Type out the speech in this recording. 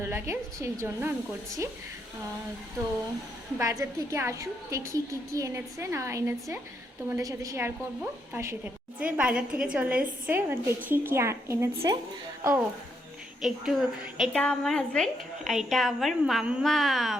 লাগে, সেই জন্য আমি করছি। তো বাজার থেকে আসুক, দেখি কি কি এনেছে না এনেছে, তোমাদের সাথে শেয়ার করব, পাশে থেকে। যে বাজার থেকে চলে এসছে, এবার দেখি কি এনেছে। ও একটু, এটা আমার হাজব্যান্ড আর এটা আমার মাম্মা।